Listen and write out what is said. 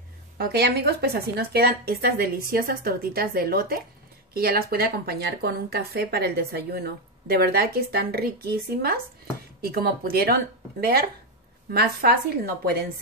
Ok amigos, pues así nos quedan estas deliciosas tortitas de elote que ya las puede acompañar con un café para el desayuno. De verdad que están riquísimas y como pudieron ver, más fácil no pueden ser.